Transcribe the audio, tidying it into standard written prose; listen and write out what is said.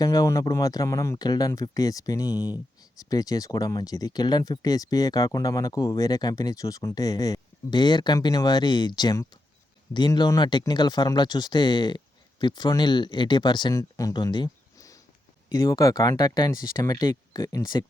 అధికంగా ఉన్నప్పుడు మాత్రం మనం కెల్డాన్ 50 ఎస్పీని స్ప్రే చేసుకోవడం మంచిది. కెల్డాన్ 50 ఎస్పీయే కాకుండా మనకు వేరే కంపెనీ చూసుకుంటే బేయర్ కంపెనీ వారి జంప్, దీనిలో ఉన్న టెక్నికల్ ఫార్ములా చూస్తే ఫిప్రోనిల్ 80% ఉంటుంది. ఇది ఒక contact and systematic insect.